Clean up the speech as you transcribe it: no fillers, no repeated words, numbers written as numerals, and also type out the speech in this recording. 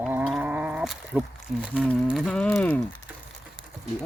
พลุบ